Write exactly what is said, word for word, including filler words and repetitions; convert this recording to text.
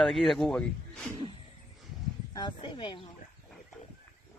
De aquí, de Cuba, aquí. Así mismo.